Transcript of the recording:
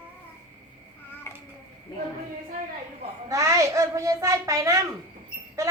ได้เอิ้นพญาไส้ไปนำไป